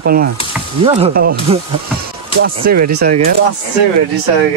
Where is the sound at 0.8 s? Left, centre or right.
Right.